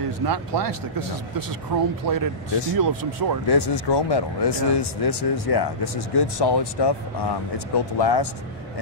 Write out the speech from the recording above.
Is not plastic. This is chrome-plated steel of some sort. This is chrome metal. This is good solid stuff. It's built to last.